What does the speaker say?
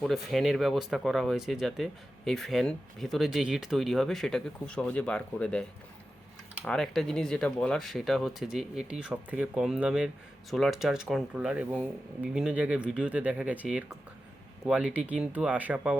করে ফ্যানের ব্যবস্থা করা হয়েছে, যাতে এই ফ্যান ভেতরে যে হিট তৈরি হবে সেটাকে খুব সহজে বার করে দেয়। আর একটা জিনিস যেটা বলার সেটা হচ্ছে যে এটি সবথেকে কম দামের solar charge controller এবং বিভিন্ন জায়গায় ভিডিওতে দেখা গেছে এর কোয়ালিটি কিন্তু আশা পাওয়া।